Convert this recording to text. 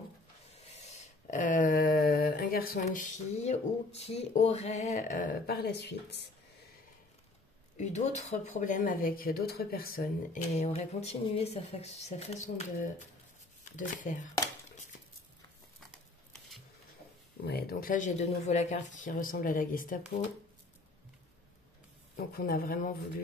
Un garçon et une fille, ou qui aurait par la suite eu d'autres problèmes avec d'autres personnes et aurait continué sa façon de faire. Ouais, donc là j'ai de nouveau la carte qui ressemble à la Gestapo. Donc on a vraiment voulu